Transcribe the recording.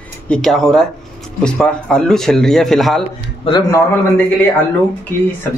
ये क्या हो रहा है, पुष्पा आलू छिल रही है फिलहाल। मतलब नॉर्मल बंदे के लिए आलू की सब्जी।